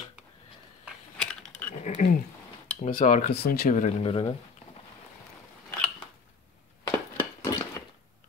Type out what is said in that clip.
Mesela arkasını çevirelim ürünün.